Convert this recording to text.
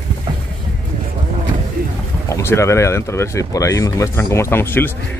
Vamos a ir a ver ahí adentro, a ver si por ahí nos muestran cómo están los chiles.